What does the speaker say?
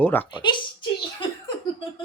রাগ করে। ইস, ছি।